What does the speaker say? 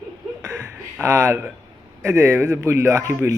আর এই যে বললো, আখি বললো।